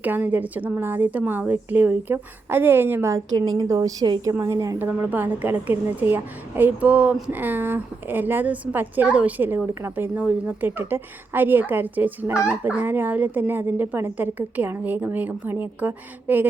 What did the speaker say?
ഒഴിക്കാമെന്ന് വിചാരിച്ചു. നമ്മൾ ആദ്യത്തെ മാവ് ഇഡ്ഡലി ഒഴിക്കും, അത് കഴിഞ്ഞ് ബാക്കിയുണ്ടെങ്കിൽ ദോശ ഒഴിക്കും. അങ്ങനെയാണ് നമ്മൾ പാലക്കാടൊക്കെ ഇരുന്ന് ചെയ്യുക. ഇപ്പോൾ എല്ലാ ദിവസവും പച്ചരി ദോശയല്ലേ കൊടുക്കണം. അപ്പോൾ ഇന്ന് ഉഴുന്നൊക്കെ ഇട്ടിട്ട് അരിയൊക്കെ അരച്ച് വെച്ചിട്ടുണ്ടായിരുന്നു. അപ്പോൾ ഞാൻ രാവിലെ തന്നെ അതിന്റെ പണിത്തിരക്കൊക്കെയാണ്. വേഗം വേഗം പണിയൊക്കെ വേഗം.